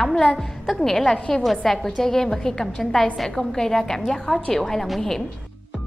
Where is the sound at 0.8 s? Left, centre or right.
Centre.